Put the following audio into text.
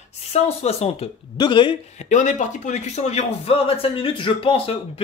160 degrés. Et on est parti pour une cuisson d'environ 20-25 minutes, je pense, ou